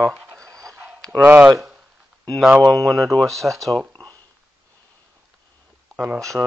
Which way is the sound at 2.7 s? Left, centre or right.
Centre.